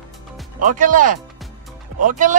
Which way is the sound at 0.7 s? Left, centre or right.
Right.